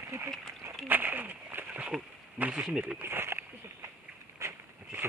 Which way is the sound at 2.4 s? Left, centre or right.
Right.